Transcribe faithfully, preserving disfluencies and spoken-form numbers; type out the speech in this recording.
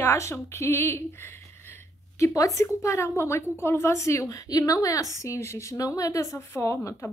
Acham que que pode se comparar uma mãe com colo vazio. E não é assim, gente, não é dessa forma, tá?